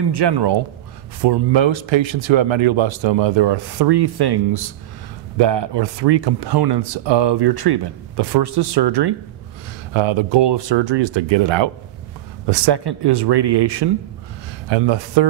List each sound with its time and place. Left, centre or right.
0.1 s speech: right